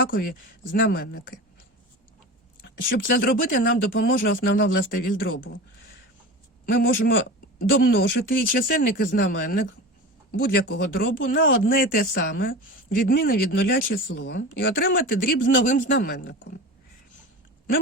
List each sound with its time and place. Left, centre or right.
0.0 s speech: left
2.8 s speech: left
6.7 s speech: left